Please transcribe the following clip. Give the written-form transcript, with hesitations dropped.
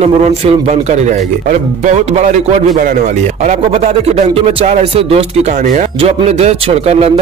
Number 1 film बनकर ही रहेगी और बहुत बड़ा रिकॉर्ड भी बनाने वाली है। और आपको बता दें कि डंकी में 4 ऐसे दोस्त की कहानी है जो अपने देश छोड़कर लंदन।